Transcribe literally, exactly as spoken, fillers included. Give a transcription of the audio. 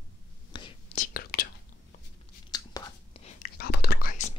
징그럽죠? 한번 가보도록 하겠습니다.